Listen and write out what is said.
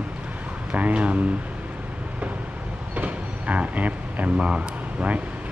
Cái AFM, right.